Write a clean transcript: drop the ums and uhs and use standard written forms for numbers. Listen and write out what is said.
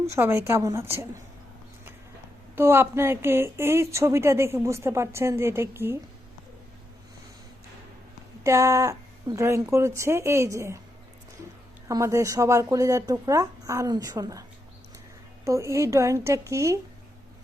সবাই কেমন আছেন? তো আপনাকে এই ছবিটা দেখে বুঝতে পারছেন যে এটা কি। এটা ড্রয়িং করেছে এই যে আমাদের সবার কলিজার টুকরা আরুন সোনা। তো এই ড্রয়িংটা কি?